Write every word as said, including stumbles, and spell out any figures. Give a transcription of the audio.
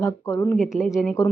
भाग करून घेतले, जेणेकरून.